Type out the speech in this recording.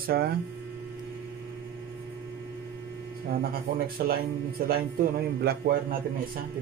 Sa nakakonect sa line 2, no, yung black wire natin na isa.